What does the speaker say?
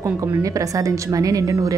కుంకుమల్ని ప్రసాదించమని నిండు నూరే.